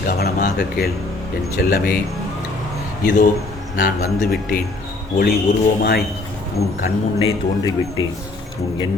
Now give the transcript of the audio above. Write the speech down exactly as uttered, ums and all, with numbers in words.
கவனமாக கேள் என் செல்லமே. இதோ நான் வந்துவிட்டேன். ஒளி உருவமாய் உன் கண்முன்னே தோன்றிவிட்டேன். உன் எண்ண.